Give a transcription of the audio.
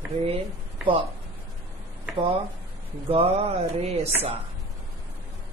रे प प ग रे सा।